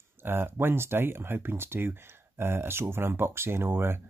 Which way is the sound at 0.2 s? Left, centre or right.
Right.